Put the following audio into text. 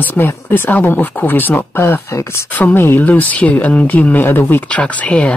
Smith. This album, of course, is not perfect. For me, Lose You and Gimme are the weak tracks here.